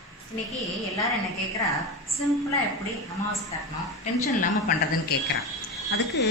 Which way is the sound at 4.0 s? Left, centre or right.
Left.